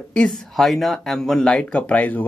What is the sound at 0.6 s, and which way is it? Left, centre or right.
Speech, centre.